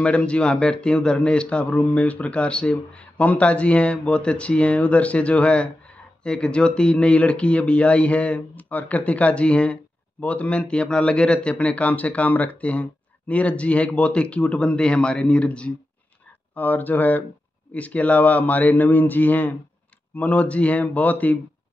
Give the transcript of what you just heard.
Madam जी वहाँ बैठती हैं उधर नए स्टाफ रूम में। उस प्रकार से ममता जी हैं, बहुत अच्छी हैं। उधर से जो है एक ज्योति नई लड़की अभी आई है, और कृतिका जी हैं, बहुत मेहनती अपना लगे रहते हैं, अपने काम से काम रखते हैं। नीरज जी हैं, एक बहुत ही क्यूट बंदे हैं हमारे नीरज जी। और जो है इसके अलावा हमारे नवीन जी हैं, मनोज जी हैं, बहुत ही।